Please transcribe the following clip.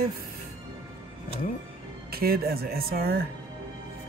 Oh, Kid as a SR.